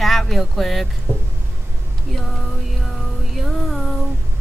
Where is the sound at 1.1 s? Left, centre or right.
Left.